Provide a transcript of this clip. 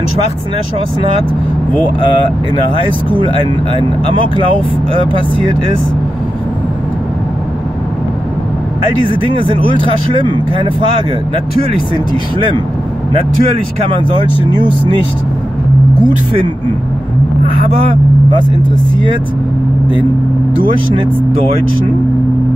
Schwarzen erschossen hat, wo in der Highschool ein Amoklauf passiert ist. All diese Dinge sind ultra schlimm, keine Frage. Natürlich sind die schlimm. Natürlich kann man solche News nicht gut finden. Aber was interessiert den Durchschnittsdeutschen?